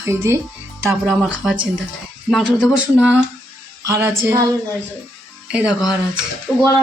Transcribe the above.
খাইয়ে দিই, তারপরে আমার খাবার চিন্তা। মাংস দেবো শোনা, হাড় আছে। এই দেখো হাড় আছে। গলা।